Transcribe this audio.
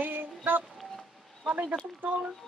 Đăp. Mă minh kơ tŭ.